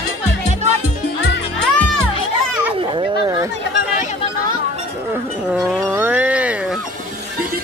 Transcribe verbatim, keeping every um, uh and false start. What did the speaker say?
เออ โอ้ย